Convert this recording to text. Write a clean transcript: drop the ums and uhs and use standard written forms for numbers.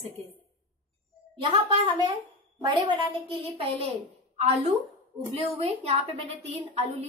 सके। यहाँ पर हमें बड़े बनाने के लिए पहले आलू उबले हुए, यहाँ पे मैंने 3 आलू लिए।